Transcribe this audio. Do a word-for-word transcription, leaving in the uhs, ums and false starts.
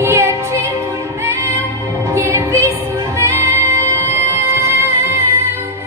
E circul meu, e visul meu.